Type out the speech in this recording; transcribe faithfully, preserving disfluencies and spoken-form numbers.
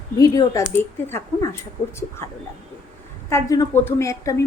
ভিডিওটা দেখতে থাকুন, আশা করছি ভালো লাগবে। তার জন্য প্রথমে একটা আমি